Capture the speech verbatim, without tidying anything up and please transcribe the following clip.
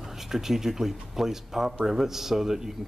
Strategically placed pop rivets so that you can